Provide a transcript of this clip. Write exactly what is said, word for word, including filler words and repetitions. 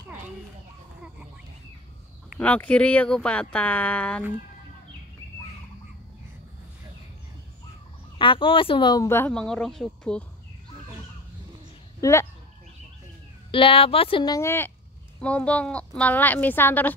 Nogiri ya kupatan. Aku wis umbah-umbah mengurung subuh. Lah lah apa jenenge mumpung melek misan terus.